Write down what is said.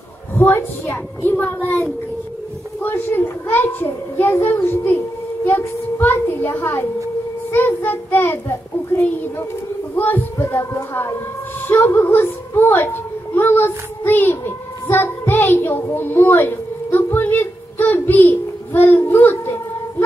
Хоч я і маленький. Кожен вечір я завжди, як спати лягаю, все за тебе, Україно, Господа благаю. Щоб Господь милостивий, за те його молю, допоміг тобі вернути.